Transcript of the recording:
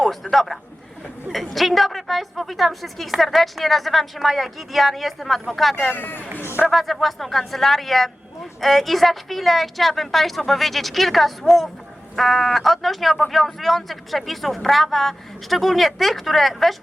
Ust, dobra. Dzień dobry Państwu, witam wszystkich serdecznie. Nazywam się Maja Gidian, jestem adwokatem, prowadzę własną kancelarię i za chwilę chciałabym Państwu powiedzieć kilka słów odnośnie obowiązujących przepisów prawa, szczególnie tych, które weszły.